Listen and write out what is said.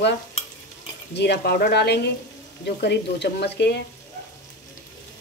जीरा पाउडर डालेंगे जो करीब 2 चम्मच के है।